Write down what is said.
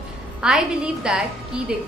I believe that कि देखो।